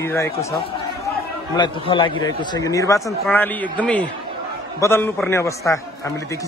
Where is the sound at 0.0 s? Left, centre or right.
Centre.